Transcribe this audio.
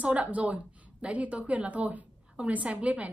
Sâu đậm rồi. Đấy thì tôi khuyên là thôi, không nên xem clip này.